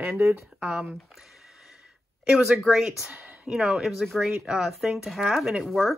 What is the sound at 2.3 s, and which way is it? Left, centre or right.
Speech, centre.